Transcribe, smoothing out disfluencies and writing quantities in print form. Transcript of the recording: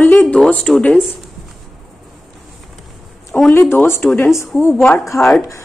Only those students who work hard.